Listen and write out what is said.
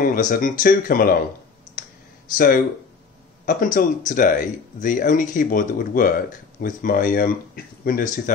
All of a sudden, two come along. So up until today, the only keyboard that would work with my Windows